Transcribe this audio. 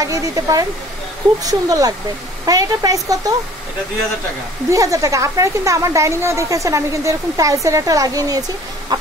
লাগিয়ে দিতে পারেন, খুব সুন্দর লাগবে। ভাই এটা প্রাইস কত? এটা 2000 টাকা। 2000 টাকা। আপনারা কিন্তু আমার ডাইনিংয়েও দেখেছেন আমি কিন্তু এরকম টাইলসের একটা লাগিয়ে নিয়েছি।